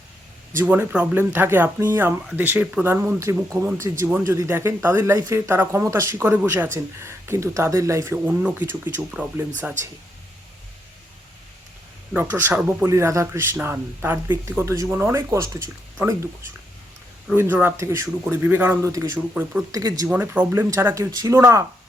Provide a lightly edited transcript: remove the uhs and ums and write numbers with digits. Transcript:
জীবনে প্রবলেম থাকে। আপনি দেশের প্রধানমন্ত্রী, মুখ্যমন্ত্রীর জীবন যদি দেখেন, তাদের লাইফে তারা ক্ষমতার শিখরে বসে আছেন, কিন্তু তাদের লাইফে অন্য কিছু কিছু প্রবলেমস আছে। ডক্টর সর্বপল্লী রাধাকৃষ্ণান, তার ব্যক্তিগত জীবনে অনেক কষ্ট ছিল, অনেক দুঃখ ছিল। রবীন্দ্রনাথ থেকে শুরু করে বিবেকানন্দ থেকে শুরু করে প্রত্যেকের জীবনে প্রবলেম ছাড়া কেউ ছিল না।